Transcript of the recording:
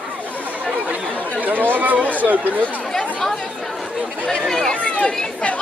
Can Arlo also open it?